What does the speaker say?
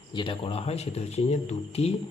যেটা করা হয় সেটা হচ্ছে যে দুটি